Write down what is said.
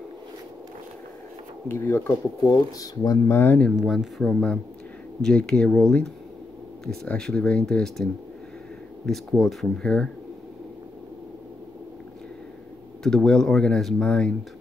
Give you a couple quotes, one mine and one from J.K. Rowling. It's actually very interesting, this quote from her. To the well-organized mind,